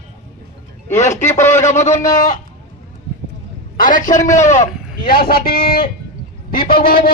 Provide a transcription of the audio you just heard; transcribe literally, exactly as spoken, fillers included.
S T प्रवर्गामधून आरक्षण मिळावं यासाठी दीपक भाऊ.